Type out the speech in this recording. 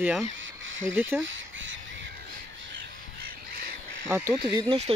Видите? А тут видно, что